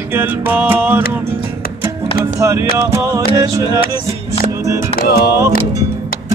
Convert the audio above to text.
گل بارون به فریادش نرسیم شده داغ.